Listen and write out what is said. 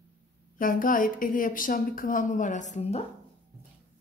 Yani gayet ele yapışan bir kıvamı var aslında.